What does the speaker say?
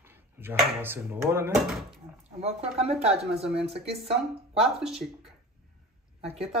Já ralou a cenoura, né? Eu vou colocar metade mais ou menos. Aqui são 4 xícaras. Aqui tá.